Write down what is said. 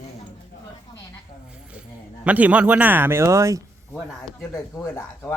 รถแห่นะ มันถิ่มฮอดหัวหน้าแม่เอ้ย หัวหน้าจนได้หัวหน้าก็ว่